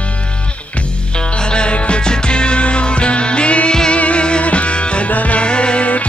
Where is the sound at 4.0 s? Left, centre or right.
Left.